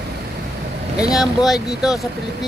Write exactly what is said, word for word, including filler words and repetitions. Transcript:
Ganyan ang buhay dito sa Pilipinas.